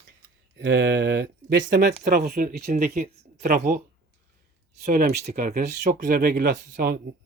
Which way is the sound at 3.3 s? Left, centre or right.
Right.